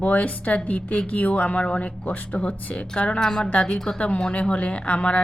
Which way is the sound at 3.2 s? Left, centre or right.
Centre.